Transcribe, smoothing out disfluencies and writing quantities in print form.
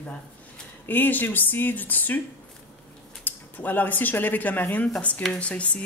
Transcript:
Et j'ai aussi du tissu. Alors ici, je suis allée avec le marine parce que ça ici,